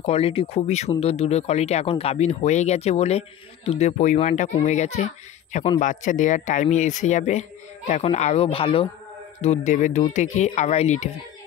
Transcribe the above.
Quality খুবই সুন্দর, দুধের কোয়ালিটি। এখন গাভীন হয়ে গেছে বলে দুধের পরিমাণটা কমে গেছে। এখন বাচ্চা দেওয়ার টাইমে এসে যাবে, তখন আরও ভালো দুধ দেবে, 2 থেকে 2.5 লিটার।